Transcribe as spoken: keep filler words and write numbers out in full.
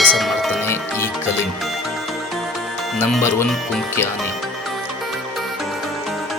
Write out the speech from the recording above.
ಕೆಲಸ ಮಾಡ್ತಾನೆ ಈ ಕಲೀಂ. ನಂಬರ್ ಒನ್ ಕುಮ್ಕಿ ಆನೆ.